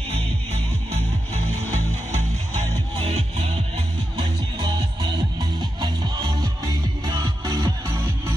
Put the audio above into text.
(no speech)